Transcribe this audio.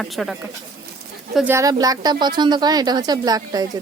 800 টাকা। তো যারা ব্ল্যাকটা পছন্দ করেন, এটা হচ্ছে ব্ল্যাকটা, এই যে।